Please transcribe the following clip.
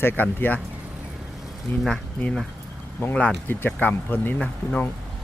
ใส่กันเทีย นี่นะนี่นะ มองลานกิจกรรมเพิ่นนี้นะพี่น้อง